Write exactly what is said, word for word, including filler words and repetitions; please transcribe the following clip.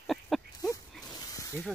Det er for